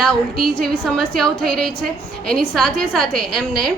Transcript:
ઉલટી જેવી સમસ્યાઓ થઈ રહી છે. એની સાથે સાથે એમને.